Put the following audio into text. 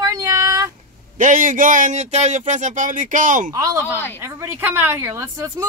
California. There you go, and you tell your friends and family come. All of them. Everybody come out here. Let's move.